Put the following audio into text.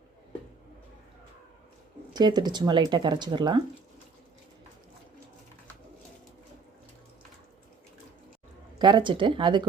சேர்த்துட்டு சும்மா லைட்டாக கரைச்சிக்கலாம். கரைச்சிட்டு அதுக்கு.